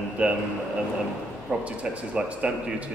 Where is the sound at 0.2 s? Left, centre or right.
Right.